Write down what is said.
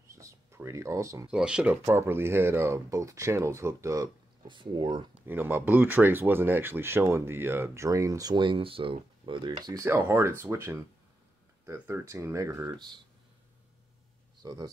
Which is pretty awesome. So I should have properly had both channels hooked up before. You know, my BlueTrace wasn't actually showing the drain swing, so but there, so you see how hard it's switching that 13 megahertz. So that's